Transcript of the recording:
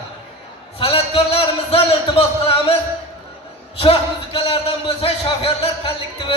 San'atkorlarimizdan iltimos qilamiz. Shoh muzikalardan bo'lsa, shofyorlar kollektivi.